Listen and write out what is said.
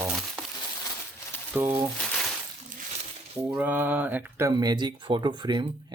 তো ওরা একটা magic photo frame.